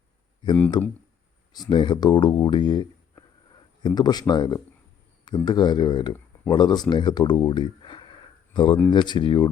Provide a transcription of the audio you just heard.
എന്തും സ്നേഹത്തോടു കൂടിയേ, എന്ത് പ്രശ്നമായാലും എന്ത് കാര്യമായാലും വളരെ സ്നേഹത്തോടു കൂടി നിറഞ്ഞ ചിരിയോട്.